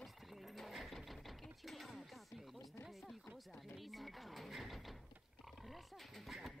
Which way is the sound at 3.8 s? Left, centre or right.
Centre.